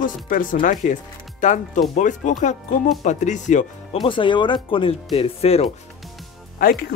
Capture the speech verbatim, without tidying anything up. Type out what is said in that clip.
Personajes, tanto Bob Esponja como Patricio. Vamos allá ahora con el tercero. Hay que